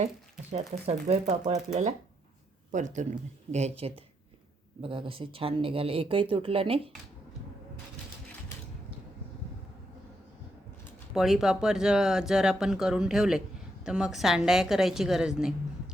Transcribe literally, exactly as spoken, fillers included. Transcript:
असे आता सगळे पापड आपल्याला परतून घ्यायचेत. बघा कसे छान निघाले, एकही तुटला नाही. पळी पापड जर जर आपण करून ठेवले तर मग सांडाया करायची गरज नाही.